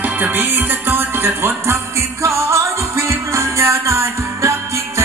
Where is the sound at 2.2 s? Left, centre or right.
Right.